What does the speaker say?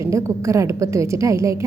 cooker അടുപ്പത്ത് വെച്ചിട്ട് അതിലേക്ക്